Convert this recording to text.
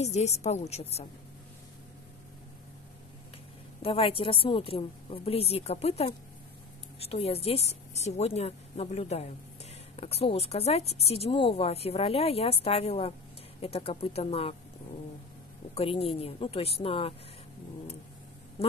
Здесь получатся. Давайте рассмотрим вблизи копыта, что я здесь сегодня наблюдаю. К слову сказать, 7 февраля я ставила это копыто на укоренение, ну то есть на